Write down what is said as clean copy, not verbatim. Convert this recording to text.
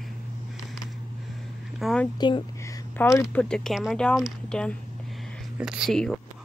I don't think, probably put the camera down, then let's see.